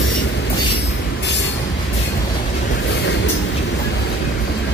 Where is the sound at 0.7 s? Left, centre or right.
Left.